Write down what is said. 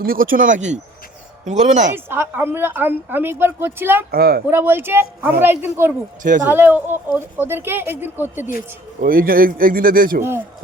তুমি করছো না নাকি? তুমি করবে না? আমি একবার করছিলাম, হ্যাঁ। ওরা বলছে আমরা একদিন করব, ঠিক আছে। তাহলে ওদেরকে একদিন করতে দিয়েছি। ও একদিনটা দিয়েছো? হ্যাঁ।